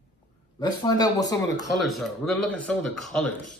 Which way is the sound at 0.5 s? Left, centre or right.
Centre.